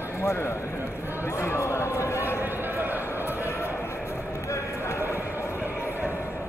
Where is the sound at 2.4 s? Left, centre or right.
Right.